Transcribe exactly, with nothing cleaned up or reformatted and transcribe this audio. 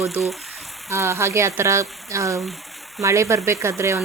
ಹಾಗೆ ಆ ಥರ ಮಳೆ ಬರಬೇಕಾದ್ರೆ.